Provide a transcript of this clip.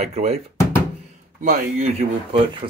Microwave. My usual perch for